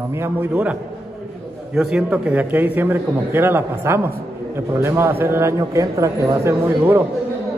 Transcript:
Muy dura. Yo siento que de aquí a diciembre como quiera la pasamos. El problema va a ser el año que entra, que va a ser muy duro.